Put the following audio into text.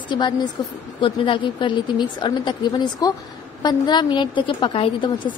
इसके बाद मैं इसको कोतमीर डाल के कर ली थी मिक्स और मैं तकरीबन इसको 15 मिनट तक के पकाई थी, तो अच्छे से।